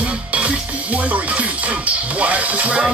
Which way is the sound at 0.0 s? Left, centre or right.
Right.